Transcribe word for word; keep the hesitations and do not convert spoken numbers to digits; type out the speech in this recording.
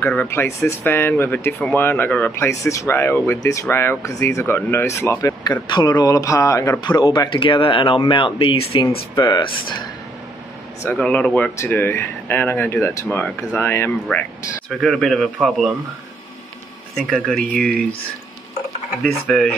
Got to replace this fan with a different one. I got to replace this rail with this rail because these have got no slop in. Got to pull it all apart and got to put it all back together, and I'll mount these things first. So I've got a lot of work to do, and I'm going to do that tomorrow because I am wrecked. So we've got a bit of a problem. I think I got to use this version.